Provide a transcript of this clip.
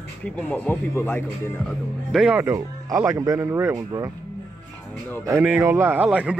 More people like them than the other ones. They are dope. I like them better than the red ones, bro. I don't know about I ain't gonna lie. I like them.